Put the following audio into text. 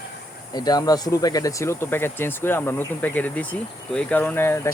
এটা আমরা শুরু প্যাকেটে ছিল, তো প্যাকেট চেঞ্জ করে আমরা নতুন প্যাকেটে দিছি। তো এই কারণে।